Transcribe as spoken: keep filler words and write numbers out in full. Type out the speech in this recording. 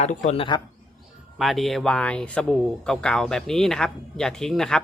ทุกคนนะครับ มา ดี ไอ วาย สบู่เก่าๆแบบนี้นะครับ อย่าทิ้งนะครับ